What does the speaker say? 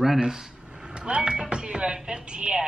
Rennis. Welcome to OpenTX.